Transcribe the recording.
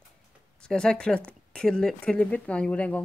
Ska jag säga kullerbyttan han gjorde en gång?